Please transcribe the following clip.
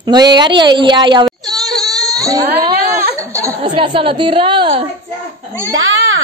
No llegaría y ya. Es que solo tiraba. Da.